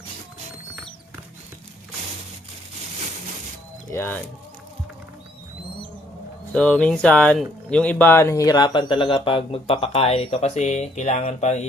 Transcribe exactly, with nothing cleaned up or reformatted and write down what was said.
Yan. So, minsan, yung iba nahihirapan talaga pag magpapakain ito kasi kailangan pang.